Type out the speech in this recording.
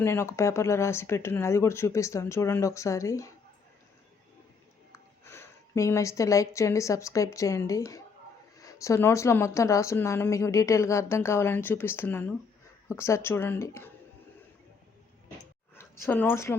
నేను ఒక పేపర్లో రాసి పెట్టున్నాను, అది కూడా చూపిస్తాను చూడండి ఒకసారి. మీకు నచ్చితే లైక్ చేయండి, సబ్స్క్రైబ్ చేయండి. సో నోట్స్లో మొత్తం రాసున్నాను, మీకు డీటెయిల్గా అర్థం కావాలని చూపిస్తున్నాను, ఒకసారి చూడండి. సో నోట్స్లో.